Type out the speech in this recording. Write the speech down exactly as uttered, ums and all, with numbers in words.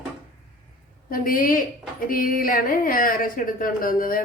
അതുകൊണ്ട് ഈ രീതിയിലാണ് ഞാൻ അരച്ചെടുത്തോണ്ട് വന്നത്.